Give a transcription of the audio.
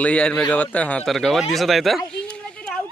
लई आहे गवत तर. हा, तर गवत दिसत आहे तर.